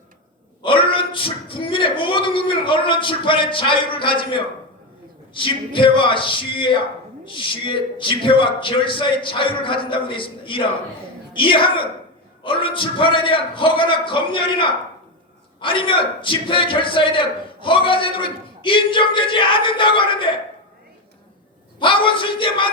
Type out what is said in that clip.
국민의 모든 국민은 언론 출판의 자유를 가지며 집회와 집회와 결사의 자유를 가진다고 되어 있습니다. 1항. 2항은 언론 출판에 대한 허가나 검열이나 아니면 집회 결사에 대한 허가 제도는 인정되지 않는다고 하는데, 박원순 때.